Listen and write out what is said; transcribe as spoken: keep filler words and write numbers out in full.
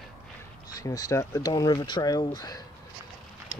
Just gonna start the Don River Trails.